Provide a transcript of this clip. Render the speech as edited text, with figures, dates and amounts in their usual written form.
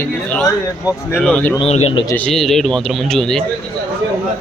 200 carrot వచ్చేసి rate మాత్రం మంచిగా ఉంది.